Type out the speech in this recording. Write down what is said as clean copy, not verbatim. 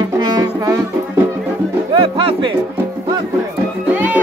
Pape.